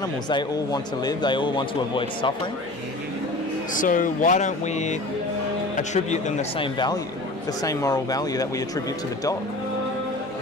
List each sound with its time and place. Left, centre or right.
0.0 s speech: centre
3.7 s speech: left; by 9.4 s centre